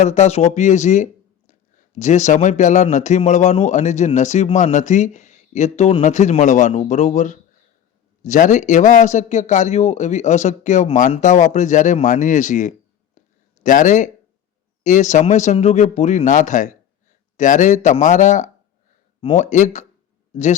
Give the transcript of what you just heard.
કરતાં સોંપીએ છીએ, જે સમય પહેલાં નથી મળવાનું અને જે નસીબમાં નથી એ તો નથી જ મળવાનું, બરાબર? જ્યારે એવા અશક્ય કાર્યો, એવી અશક્ય માનતાઓ આપણે જ્યારે માનીએ છીએ, ત્યારે એ સમય સંજોગે પૂરી ના થાય ત્યારે તમારામાં એક જે